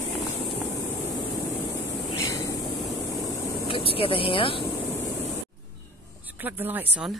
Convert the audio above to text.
Clip together here. Just plug the lights on.